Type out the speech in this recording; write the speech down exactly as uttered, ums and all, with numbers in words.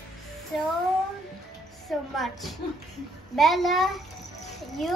So, so much. Bella, you.